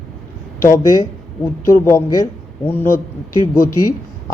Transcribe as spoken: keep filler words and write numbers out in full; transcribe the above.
তবে উত্তরবঙ্গের উন্নতির গতি।